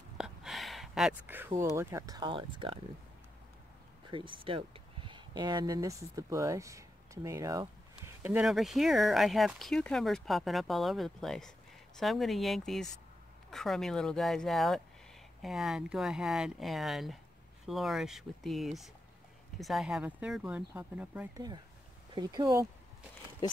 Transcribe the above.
That's cool. Look how tall it's gotten. Pretty stoked. And then this is the bush tomato. And then over here I have cucumbers popping up all over the place. So I'm going to yank these crummy little guys out and go ahead and flourish with these, because I have a third one popping up right there. Pretty cool.